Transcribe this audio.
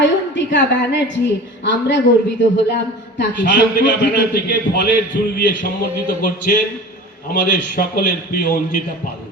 সায়ন্তিকা ব্যানার্জি, আমরা গর্বিত হলাম তাকে। সায়ন্তিকা ব্যানার্জিকে ফলের ঝুড়ি দিয়ে সম্বর্ধিত করছেন আমাদের সকলের প্রিয় অঞ্জিতা পাল।